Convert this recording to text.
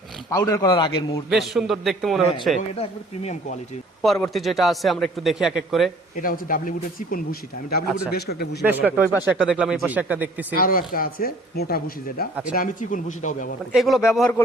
Powder করার আগের মুহূর্ত। বেশ সুন্দর দেখতে মনে হচ্ছে। এবং এটা একবারে প্রিমিয়াম কোয়ালিটি। পরবর্তী যেটা আছে আমরা একটু দেখি এক এক করে। এটা হচ্ছে ডাবলি বুটের চিকন ভুসিটা। আমি ডাবলি বুটের বেশ কয়েকটা ভুসি বেশ কয়েকটা, ওই পাশে একটা দেখলাম, এই পাশে একটা দেখতেছি, আরো একটা আছে মোটা ভুসি যেটা, এটা আমি চিকন ভুসিটাও ব্যবহার করি। এগুলো ব্যবহার।